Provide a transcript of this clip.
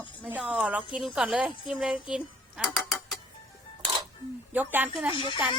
ไม่ต้องเอาออกเรากินก่อนเลย จิ้มเลยกินอ่ะ ยกจานขึ้นนะยกจาน